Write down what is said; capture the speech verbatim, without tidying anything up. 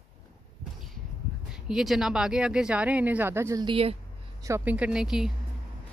ये जनाब आगे आगे जा रहे हैं, इन्हें ज़्यादा जल्दी है शॉपिंग करने की।